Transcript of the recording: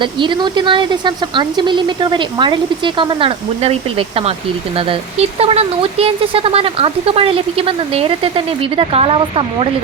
204.5 millimetre വരെ മഴ ലഭിച്ചേക്കാമെന്നാണ് മുന്നറിയിപ്പിൽ വ്യക്തമാക്കിയിരിക്കുന്നത്. ഇത്തവണ 105% അധിക മഴ ലഭിക്കുമെന്ന് നേരത്തെ തന്നെ വിവിധ കാലാവസ്ഥാ മോഡലുകൾ.